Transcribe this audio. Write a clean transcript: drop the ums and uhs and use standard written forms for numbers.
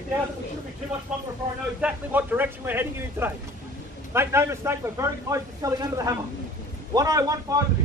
We shouldn't be too much longer before I know exactly what direction we're heading in today. Make no mistake, we're very close to selling under the hammer. 1015.